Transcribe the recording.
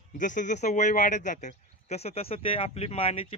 जसं जसं वय वाढत जातं तसं तसं ते आपली मानेची.